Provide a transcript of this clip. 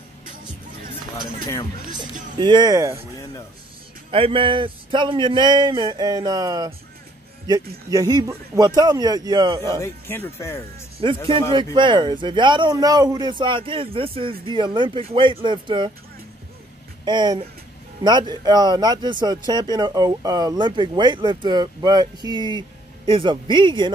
Right in the camera. Yeah. We in there. Hey man, tell them your name and your Hebrew. Well, tell them your Kendrick Farris. This Kendrick Farris. If y'all don't know who this is, this is the Olympic weightlifter, and not just a champion Olympic weightlifter, but he is a vegan.